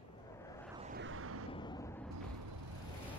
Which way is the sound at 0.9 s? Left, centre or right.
Right.